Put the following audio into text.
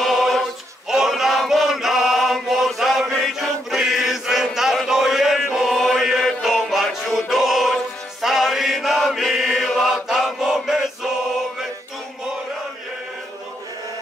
Onamo namo zaviđu Prizren, tato je moje, doma ću doć. Starina mila tamo me zove, tu moram jedno.